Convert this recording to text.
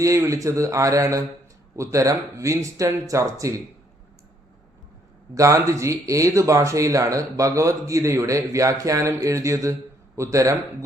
വിളിച്ചത് ആരാണ്? ഉത്തരം വിൻസ്റ്റൺ ചർച്ചിൽ. ഗാന്ധിജി ഏത് ഭാഷയിലാണ് ഭഗവത്ഗീതയുടെ വ്യാഖ്യാനം എഴുതിയത്? ഉത്തരം.